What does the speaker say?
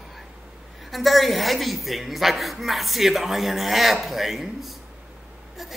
And very heavy things like massive iron airplanes.